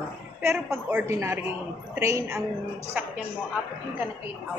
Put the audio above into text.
Pero pag ordinary train ang sasakyan mo, abutin ka ng 8 hours.